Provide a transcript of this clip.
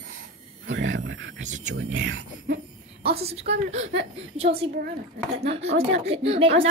Whatever, I should do it now. Also subscribe to Chelsea Barana. No, Also.